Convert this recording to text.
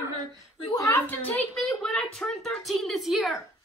You have to take me when I turn 13 this year.